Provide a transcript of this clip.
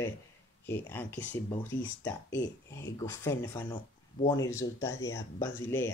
Che anche se Bautista e Goffin fanno buoni risultati a Basilea,